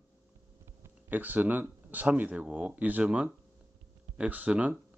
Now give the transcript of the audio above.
x는 3이 되고 이 점은 x는